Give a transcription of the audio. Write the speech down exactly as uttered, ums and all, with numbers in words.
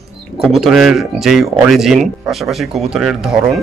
কবুতরের যেই অরিজিন, পাশাপাশি কবুতরের ধরন।